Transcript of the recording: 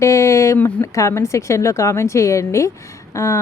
Comment సెక్షన్లో comment చేయండి.